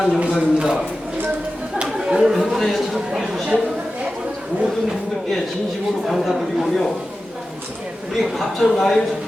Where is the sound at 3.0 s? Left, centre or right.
Centre.